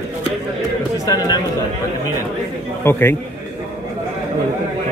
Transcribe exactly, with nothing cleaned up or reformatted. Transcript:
Pero sí están en Amazon, para que miren. Ok.